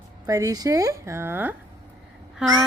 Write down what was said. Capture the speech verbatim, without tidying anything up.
പരീക്ഷേ ആ.